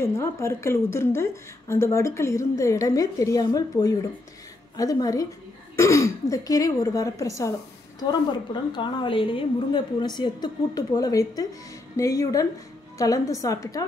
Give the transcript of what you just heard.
இருந்தாலும் பருக்கள் உதிர்ந்து அந்த வடுக்கள் இருந்த இடமே தெரியாமல் போய்விடும். அது மாதிரி இந்த கீரை ஒரு வரப்பிரசாதம். துவரம்பருப்புடன் காணாவளையிலேயே முருங்கைப்பூனை சேர்த்து கூட்டு போல் வைத்து நெய்யுடன் கலந்து சாப்பிட்டால்.